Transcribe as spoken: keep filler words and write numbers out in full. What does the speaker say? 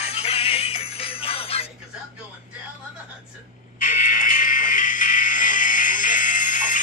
Because I'm going down on the Hudson.